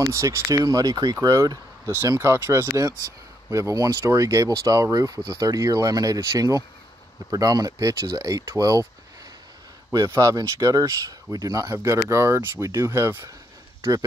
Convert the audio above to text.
162 Muddy Creek Road, the Simcox residence. We have a one-story gable style roof with a 30-year laminated shingle. The predominant pitch is at 812. We have 5-inch gutters. We do not have gutter guards. We do have drip